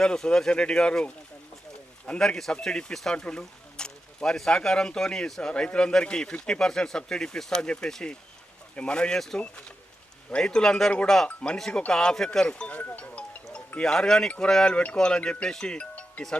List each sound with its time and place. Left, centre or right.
0.0 s speech: centre
2.2 s speech: centre
10.3 s speech: centre
11.3 s speech: left
11.9 s speech: centre
13.8 s speech: centre